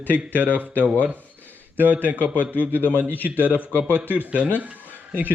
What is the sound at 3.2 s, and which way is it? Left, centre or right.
A man's voice, right.